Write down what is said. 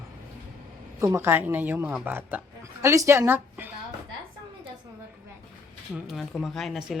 Kumakain na yung mga bata. Alis dyan, anak. That something doesn't look ready. Kumakain na sila.